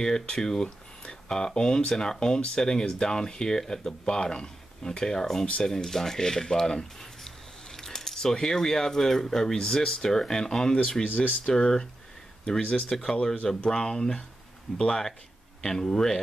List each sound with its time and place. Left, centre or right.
0.0 s speech: centre
12.6 s speech: left
13.0 s speech: centre